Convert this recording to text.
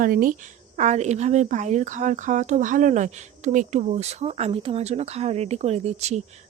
করেনি। আর এভাবে বাইরের খাবার খাওয়া তো ভালো নয়। তুমি একটু বসো, আমি তোমার জন্য খাবার রেডি করে দিচ্ছি।